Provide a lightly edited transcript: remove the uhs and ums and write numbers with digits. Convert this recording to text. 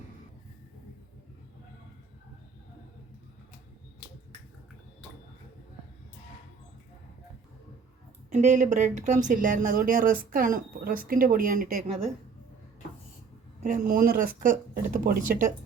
എന്റെ കയ്യിൽ bread crumbs ഇല്ലായിരുന്നു, അതുകൊണ്ട് ഞാൻ റസ്കിന്റെ പൊടിയാണ് ഇട്ടേക്കുന്നത്. ഒരു 3 റസ്ക് എടുത്ത് പൊടിച്ചിട്ട്.